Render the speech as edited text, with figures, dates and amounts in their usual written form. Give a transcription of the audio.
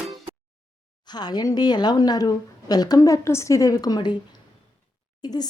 Hi అండి, ఎలా ఉన్నారు? Welcome back to Sridevi Kummadi. ఇది.